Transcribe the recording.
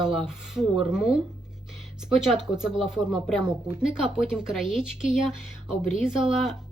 Форму. Спочатку це була форма прямокутника, а потім краєчки я обрізала.